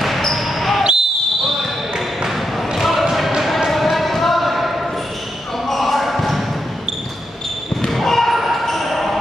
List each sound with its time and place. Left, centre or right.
0.3 s basketball bounce: centre
2.2 s basketball bounce: centre
7.9 s basketball bounce: centre